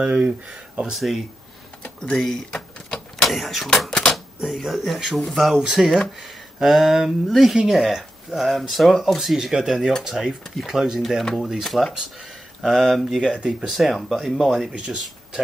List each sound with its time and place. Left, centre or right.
0.0 s speech: right
0.9 s speech: centre
2.5 s a sound: centre
3.3 s speech: centre
3.9 s typewriter: centre
4.5 s speech: centre
11.3 s speech: centre
11.6 s speech: centre
13.2 s speech: centre
13.7 s speech: centre
14.7 s speech: right